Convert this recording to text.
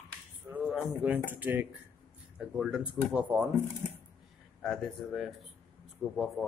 So I'm going to take a golden scoop of all. This is a scoop of